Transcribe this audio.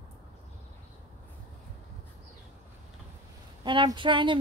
And I'm trying to